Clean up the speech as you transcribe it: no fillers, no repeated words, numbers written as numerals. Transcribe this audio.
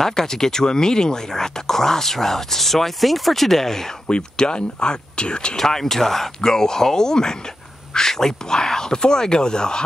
I've got to get to a meeting later at the crossroads. So I think for today, we've done our duty. Time to go home and sleep well. Before I go though,